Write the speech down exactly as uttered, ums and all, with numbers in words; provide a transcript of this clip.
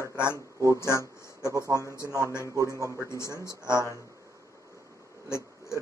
Rank, CodeJam, your performance in online coding competitions, and like.